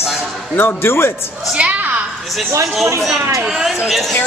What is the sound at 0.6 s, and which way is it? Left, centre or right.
Speech, left.